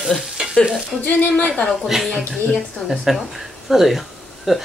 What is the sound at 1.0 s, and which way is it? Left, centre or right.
Speech, left.